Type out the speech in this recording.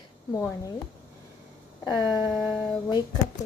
Morning. Wake up.